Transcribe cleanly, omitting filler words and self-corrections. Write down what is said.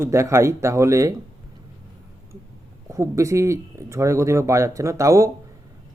দেখাই তাহলে খুব বেশি ঝড়ের গতিবেগ পাওয়া যাচ্ছে না, তাও।